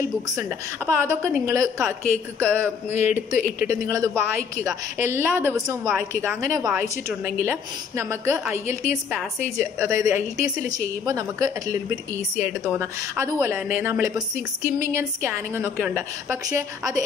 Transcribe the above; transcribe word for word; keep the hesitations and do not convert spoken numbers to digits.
Books ഉണ്ട്. അപ്പോൾ അതൊക്കെ നിങ്ങൾ കേക്ക് എടുത്ത് ഇട്ടിട്ട് നിങ്ങളത് വായിക്കുക, എല്ലാ ദിവസവും വായിക്കുക. അങ്ങനെ വായിച്ചിട്ടുണ്ടെങ്കിൽ നമുക്ക് I L T S passage, അതായത് I L T എസിൽ ചെയ്യുമ്പോൾ നമുക്ക് little bit easy ആയിട്ട് തോന്നാം. അതുപോലെ തന്നെ നമ്മളിപ്പോൾ skimming and scanning എന്നൊക്കെ ഉണ്ട്, പക്ഷേ അത്.